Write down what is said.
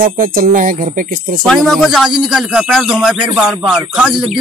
आपका चलना है घर पे किस तरह से? पानी में को जहाज निकल कर पैर धोमा फिर बार बार खाज लगी।